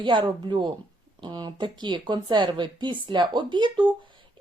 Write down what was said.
Я роблю такі консерви після обіду.